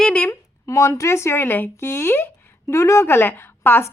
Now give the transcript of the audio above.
দিম। মন্ত্ৰীয়ে চিঞৰিলে, কি? দুলুৱে ক'লে, 5।